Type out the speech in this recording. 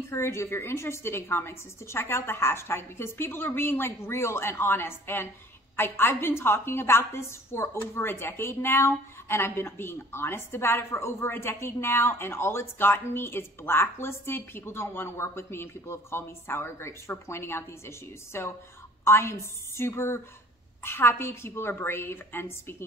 Encourage you, if you're interested in comics, is to check out the hashtag, because people are being like real and honest. And I've been talking about this for over a decade now, and I've been being honest about it for over a decade now, and all it's gotten me is blacklisted. People don't want to work with me, and people have called me sour grapes for pointing out these issues. So I am super happy people are brave and speaking.